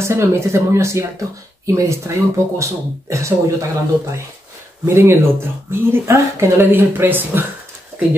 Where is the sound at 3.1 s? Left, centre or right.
Right.